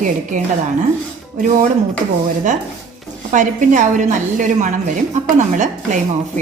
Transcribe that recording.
എടുക്കേണ്ടതാണ്. ഒരുപാട് മൂത്ത് പോകരുത്. പരിപ്പിന്റെ ആ ഒരു നല്ലൊരു മണം വരും. അപ്പോൾ നമ്മൾ ഫ്ലെയിം ഓഫ്.